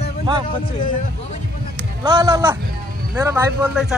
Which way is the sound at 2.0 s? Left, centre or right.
Centre.